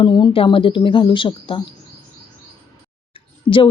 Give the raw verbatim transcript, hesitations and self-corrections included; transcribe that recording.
बनवून त्यामध्ये तुम्ही घालू शकता. जेव.